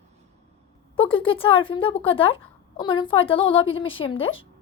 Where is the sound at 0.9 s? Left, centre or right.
Centre.